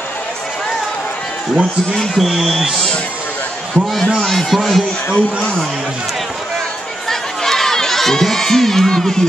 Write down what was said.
Once again, fans, 595809. If that's you, you need to get the